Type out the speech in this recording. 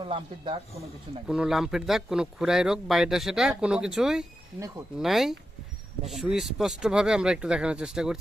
লাম্পির দাগ কোনো কিছু নাই। কোনো লাম্পের দাগ, কোনো খুরাই রোগ বা এটা সেটা কোনো কিছুই নিখুঁত নাই। সুস্পষ্টভাবে আমরা একটু দেখানোর চেষ্টা করছি।